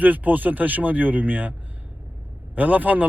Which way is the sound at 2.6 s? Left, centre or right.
Right.